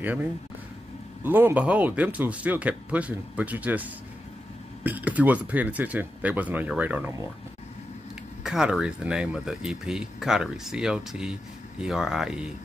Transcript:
You know what I mean? Lo and behold, them two still kept pushing, but you just, if you wasn't paying attention, they wasn't on your radar no more. Coterie is the name of the EP. Coterie, C-O-T-E-R-I-E.